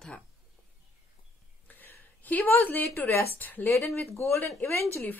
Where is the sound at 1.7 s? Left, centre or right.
Left.